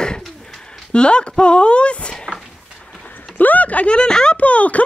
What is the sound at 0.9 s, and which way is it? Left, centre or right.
Speech, centre.